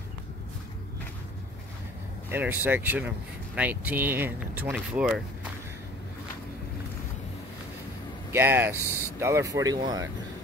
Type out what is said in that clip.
Intersection of 19 and 24. Gas, $1.41.